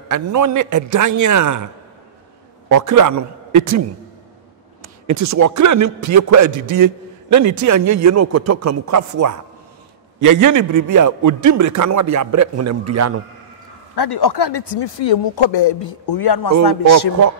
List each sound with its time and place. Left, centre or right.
0.1 s a man's voice: right
2.7 s a man's voice: right
4.8 s a man's voice: right
13.9 s a man's voice: left